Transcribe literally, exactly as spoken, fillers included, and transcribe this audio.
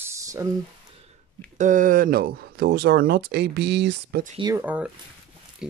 And uh, no, those are not A Bs, but here are A.